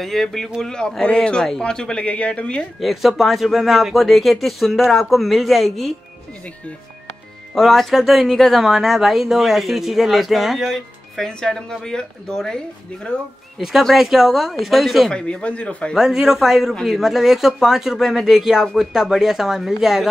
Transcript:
ये बिल्कुल आपको 105 रुपए लगेगी आइटम ये। 105 रुपए में आपको देखिए इतनी सुंदर आपको मिल जाएगी। ये देखिए। और आजकल तो इन्हीं का जमाना है भाई, लोग ऐसी चीजें लेते हैं। फैंसी आइटम का भैया दौर है, देख रहे हो। इसका प्राइस क्या होगा? इसका भी सेम 105 रुपीज, मतलब 105 रुपए में देखिए आपको इतना बढ़िया सामान मिल जाएगा।